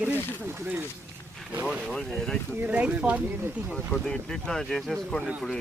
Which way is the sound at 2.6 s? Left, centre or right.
Centre.